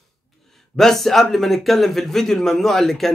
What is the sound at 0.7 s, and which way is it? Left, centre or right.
Speech, centre.